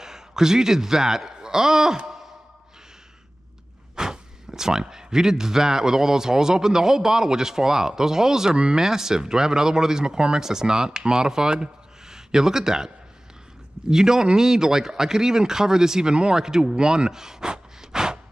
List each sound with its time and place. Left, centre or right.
0.0 s a man's voice: centre
3.9 s a sound: centre
4.5 s a man's voice: centre